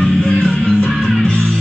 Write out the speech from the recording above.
(no speech)